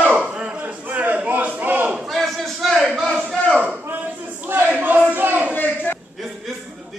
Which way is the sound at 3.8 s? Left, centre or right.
Right.